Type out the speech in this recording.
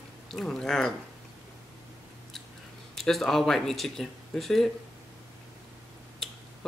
Oh my God. It's the all white meat chicken. You see it?